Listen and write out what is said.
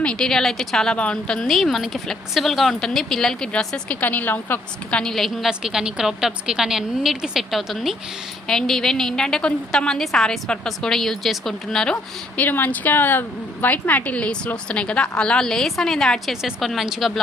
Material అయితే చాలా బాగుంటుంది, మనకి ఫ్లెక్సిబుల్గా ఉంటుంది. పిల్లలకి డ్రెస్సెస్కి కానీ, లాంగ్ ఫ్రాక్స్కి కానీ, లెహెంగాస్కి కానీ, క్రాప్ టాప్స్కి కానీ అన్నిటికీ సెట్ అవుతుంది. అండ్ ఈవెన్ ఏంటంటే కొంతమంది శారీస్ పర్పస్ కూడా యూజ్ చేసుకుంటున్నారు. మీరు మంచిగా వైట్ మ్యాటిల్ లేస్లు వస్తున్నాయి కదా, అలా లేస్ అనేది యాడ్ చేసేసుకొని మంచిగా.